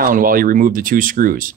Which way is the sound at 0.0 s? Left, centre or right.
Right.